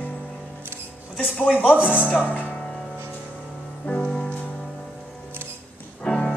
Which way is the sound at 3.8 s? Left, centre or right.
Left.